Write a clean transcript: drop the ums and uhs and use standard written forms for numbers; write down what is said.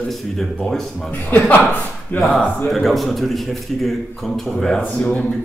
Ist, wie der Beuys mal sagte. Ja, da gab es natürlich heftige Kontroversen.